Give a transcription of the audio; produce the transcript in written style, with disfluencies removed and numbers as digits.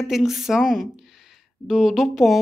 A tensão do ponto.